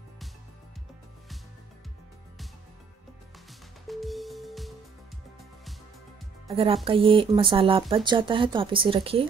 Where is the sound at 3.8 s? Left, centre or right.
Centre.